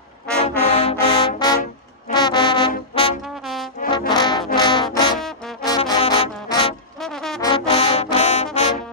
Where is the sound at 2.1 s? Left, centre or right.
Centre.